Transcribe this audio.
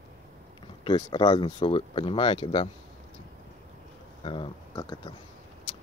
То есть разницу вы понимаете, да? Как это?